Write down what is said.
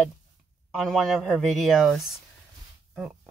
On one of her videos.